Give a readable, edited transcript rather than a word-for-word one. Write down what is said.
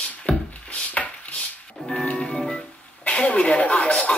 Hand me that ox.